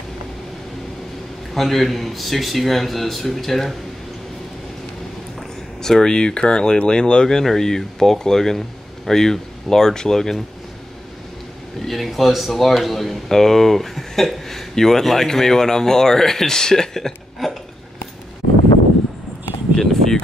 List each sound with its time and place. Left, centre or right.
1.5 s a man's voice: centre
5.8 s speech: centre
11.8 s speech: centre
17.4 s hiccup: centre
19.8 s a sound: centre